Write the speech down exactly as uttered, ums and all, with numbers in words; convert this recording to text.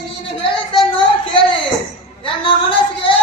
ನೀನು ಹೇಳಿದ್ದನ್ನು ಕೇಳಿ ನನ್ನ ಮನಸ್ಸಿಗೆ.